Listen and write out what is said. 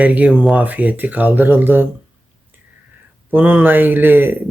Vergi muafiyeti kaldırıldı. Bununla ilgili.